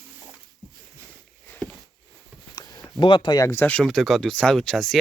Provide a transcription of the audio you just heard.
Było to jak w zeszłym tygodniu cały czas.